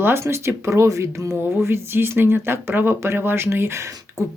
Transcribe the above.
Власності про відмову від здійснення, так, права переважної купівлі.